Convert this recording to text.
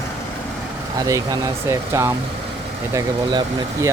আর এইখানে আছে একটা আম, এটাকে বলে আপনার কি?